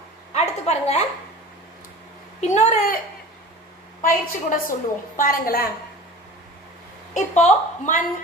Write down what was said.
அடுத்து பாருங்க, இன்னொரு பயிற்சி கூட சொல்லுவோம் பாருங்களேன். இப்போ மண்.